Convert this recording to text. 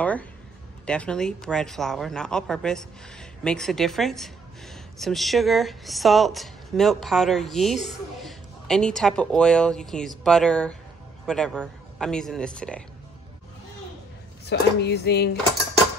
Definitely bread flour, not all purpose, makes a difference. Some sugar, salt, milk powder, yeast, any type of oil. You can use butter, whatever. I'm using this today. So I'm using